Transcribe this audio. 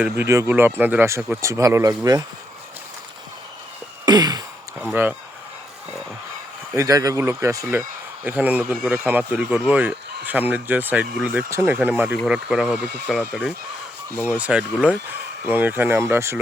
ভিডিওগুলো আপনাদের আশা করছি ভালো লাগবে। আমরা এই জায়গাগুলোকে আসলে এখানে নতুন করে খামার তৈরি করব। সামনের যে সাইডগুলো দেখছেন এখানে মাটি ভরাট করা হবে খুব তাড়াতাড়ি, এবং ওই সাইডগুলোয়, এবং এখানে আমরা আসলে।